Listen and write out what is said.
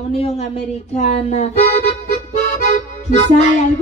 Unión Americana. Quizá hay